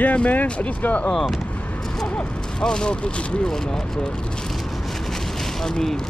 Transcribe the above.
Yeah, man, I just got, I don't know if this is real or not, but I mean,